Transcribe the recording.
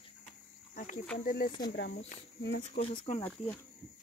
Aquí fue donde le sembramos unas cosas con la tía.